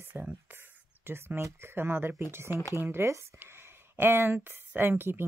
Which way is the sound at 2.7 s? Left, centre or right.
Right.